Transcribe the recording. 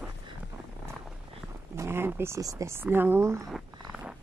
Ayan, this is the snow.